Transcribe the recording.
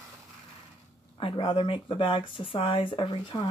I'd rather make the bags to size every time.